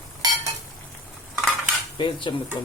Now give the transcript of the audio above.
பேரிச்சம்பழத்தை.